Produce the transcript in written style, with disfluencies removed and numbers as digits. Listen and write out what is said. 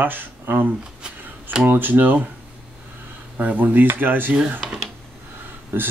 Just want to let you know, I have one of these guys here. This